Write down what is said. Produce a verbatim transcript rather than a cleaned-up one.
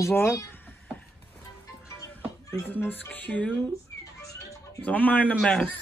Isn't this cute? Don't mind the mess.